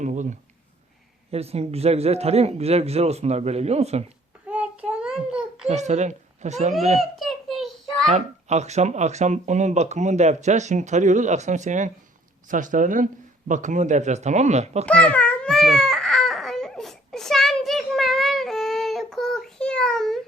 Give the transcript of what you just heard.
Bozma. Hepsini güzel güzel tarayayım. Güzel güzel olsunlar böyle, biliyor musun? Saçların böyle hem akşam onun bakımını da yapacağız. Şimdi tarıyoruz. Akşam senin saçlarının bakımını da yapacağız, tamam mı? Bak. Tamam. Sen çıkma, ben korkuyorum.